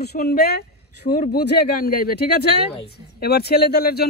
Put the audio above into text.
শুনবে, সুর বুঝে গান গাইবে, ঠিক আছে? এবার ছেলে দলের জন্য।